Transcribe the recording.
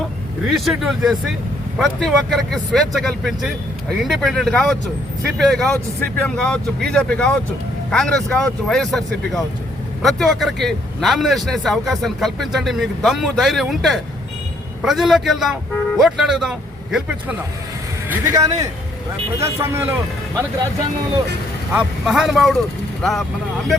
Reschedule చేసి ప్రతి ఒక్కరికి స్వేచ్ఛ కల్పించి, ఇండిపెండెంట్ కావచ్చు, సిపిఐ కావచ్చు, సిపిఎం కావచ్చు, బీజేపీ కావచ్చు, కాంగ్రెస్ కావచ్చు, వైఎస్ఆర్సీపీ కావచ్చు, ప్రతి ఒక్కరికి నామినేషన్ వేసే అవకాశాన్ని కల్పించండి. మీకు దమ్ము ధైర్యం ఉంటే ప్రజల్లోకి వెళ్దాం, ఓట్లు అడుగుదాం, గెలిపించుకుందాం. ఇది కానీ ప్రజాస్వామ్యంలో మనకు రాజ్యాంగంలో ఆ మహానుభావుడు మన అంబేద్కర్.